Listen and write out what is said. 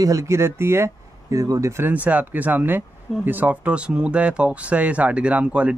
हल्की रहती है। ये देखो डिफरेंस है आपके सामने, ये सॉफ्ट और स्मूथ है, फॉक्स है, ये 60 ग्राम क्वालिटी।